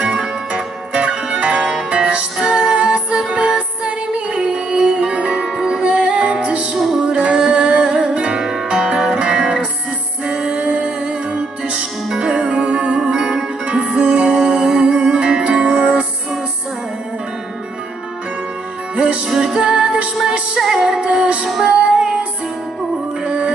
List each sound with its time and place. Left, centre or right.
0.9 s zither: right
1.9 s music: right
8.4 s music: centre
13.7 s music: right
14.3 s music: centre
18.9 s music: right
19.3 s music: centre
21.0 s music: right